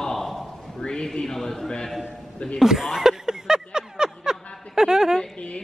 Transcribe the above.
Breathing, Elizabeth. So he's a lot different from Denver. You don't have to keep kicking.